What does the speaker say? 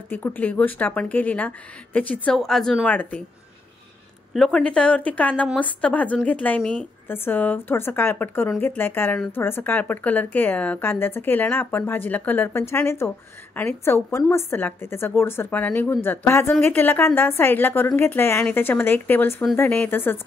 ती कुठलीही गोष्ट आपण केली ना त्याची चव अजून वाढते. लोखंडी तव्यावरती कांदा मस्त भाजून घेतलाय मी, तसं थोडंसं काळपट करून घेतलाय, कारण थोडासा काळपट कलर कांद्याचा केला ना आपण भाजीला कलर पण छान येतो आणि चव पण मस्त लागते, त्याचा गोडसरपणा निघून जातो. भाजून घेतलेला कांदा साईडला करून घेतलाय आणि त्याच्यामध्ये 1 टेबलस्पून धणे तसंच.